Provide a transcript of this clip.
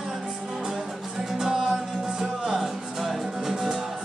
Directing mine until I take the glass.